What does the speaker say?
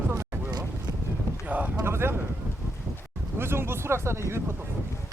뭐야? 야, 여보세요? 의정부 수락산에 UFO 떴어.